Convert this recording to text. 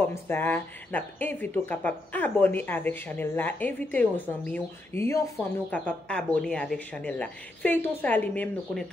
Sa, n ap envite w kapab abòne avèk chanèl la, envite yon zanmi w, yon fanmi w kapab abòne avèk chanèl la. Feyton sa li menm nou konnen.